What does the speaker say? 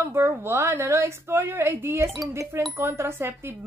Number 1, ano, explore your ideas in different contraceptive.